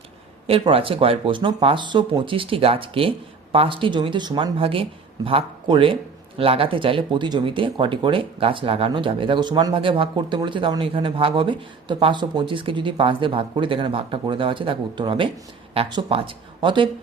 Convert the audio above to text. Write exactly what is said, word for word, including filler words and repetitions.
এরপর আছে গয়ের প্রশ্ন, পাঁচশো পঁচিশটি গাছকে পাঁচটি জমিতে সমান ভাগে ভাগ করে লাগাতে চাইলে প্রতি জমিতে কটি করে গাছ লাগানো যাবে? দেখো সমান ভাগে ভাগ করতে বলেছে, তার মানে এখানে ভাগ হবে। তো পাঁচশো পঁচিশকে যদি পাঁচ দিয়ে ভাগ করি, এখানে ভাগটা করে দেওয়া আছে, দেখো উত্তর হবে একশো পাঁচ। অতএব।